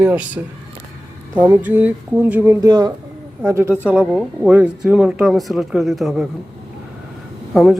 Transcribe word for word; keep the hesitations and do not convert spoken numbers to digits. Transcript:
আসছে। তো আমি যে কোন জিমেল দিয়ে আইডিটা চালাবো, ওই জিমেলটা আমি সিলেক্ট করে দিতে হবে। এখন আমি।